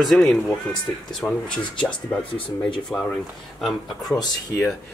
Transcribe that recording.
Brazilian walking stick, this one, which is just about to do some major flowering. Across here,